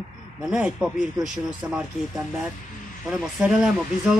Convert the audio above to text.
Mert ne egy papír kössön össze már két embert, hanem a szerelem, a bizalom.